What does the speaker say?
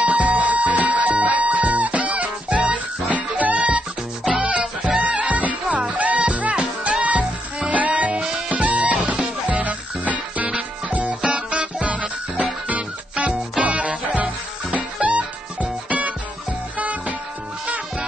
Cross the track.